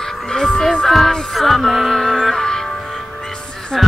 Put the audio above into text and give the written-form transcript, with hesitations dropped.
This is our summer.